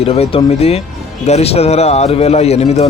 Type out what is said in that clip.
29, గరిష్ట ధర 6,800.